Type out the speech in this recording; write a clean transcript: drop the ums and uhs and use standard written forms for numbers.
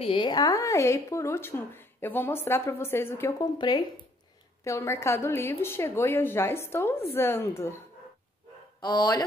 Ah, e aí por último, eu vou mostrar pra vocês o que eu comprei pelo Mercado Livre. Chegou e eu já estou usando. Olha.